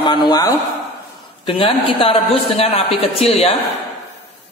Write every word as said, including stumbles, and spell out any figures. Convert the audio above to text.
Manual dengan kita rebus dengan api kecil ya.